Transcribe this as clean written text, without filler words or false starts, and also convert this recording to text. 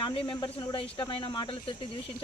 Family మెంబర్స్ను కూడా ఇష్టమైన మాటలు తిట్టి దూషించడం.